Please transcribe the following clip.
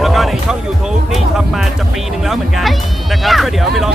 แล้วก็ในช่อง YouTube นี่ทำมาจะปีหนึ่งแล้วเหมือนกันนะครับ ก็เดี๋ยวไปลอง